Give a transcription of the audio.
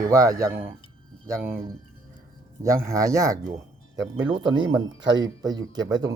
ถือว่ายังหายากอยู่ แต่ไม่รู้ตอนนี้มันใครไปอยู่เก็บไว้ตรง